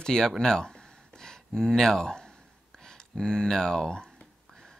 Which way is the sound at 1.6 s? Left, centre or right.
Centre.